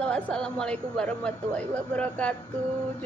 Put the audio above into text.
Assalamualaikum warahmatullahi wabarakatuh.